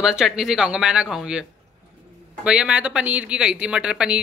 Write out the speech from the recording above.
बस चटनी से खाऊंगा, मैं ना खाऊंगी भैया। मैं तो पनीर की गई थी, मटर पनीर।